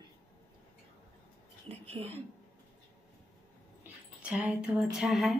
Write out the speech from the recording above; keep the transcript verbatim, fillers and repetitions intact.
देखिए चाय तो अच्छा है।